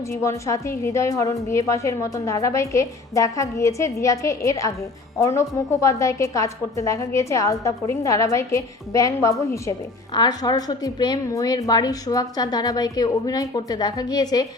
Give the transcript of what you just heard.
জীবন সাথী, হৃদয় হরণ, বিয়ে পাশের মতন ধারাবাহিকে দেখা গিয়েছে দিয়াকে এর আগে। অর্ণব মুখোপাধ্যায়কে কাজ করতে দেখা গিয়েছে আলতা ফড়িং ধারাবাহিকে ব্যাংবাবু হিসেবে। আর সরস্বতী প্রেম, ময়ের বাড়ি, সোহাগ চাঁদ ধারাবাহিকে অভিনয় করতে দেখা গিয়েছে।